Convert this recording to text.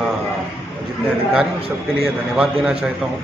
जितने अधिकारी हैं सबके लिए धन्यवाद देना चाहता हूँ।